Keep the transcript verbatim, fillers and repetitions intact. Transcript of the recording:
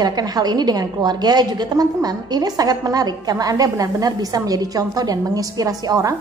Bicarakan hal ini dengan keluarga juga teman-teman. Ini sangat menarik karena Anda benar-benar bisa menjadi contoh dan menginspirasi orang.